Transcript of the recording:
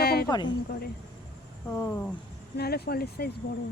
এরকম করে? এরকম করে। ও। নাহলে ফলের সাইজ বড়।